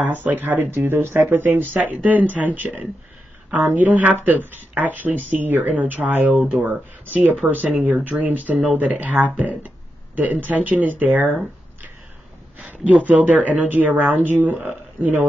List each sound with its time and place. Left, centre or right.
0.0 s speech: right